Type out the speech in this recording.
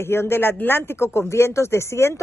Región del Atlántico con vientos de 100.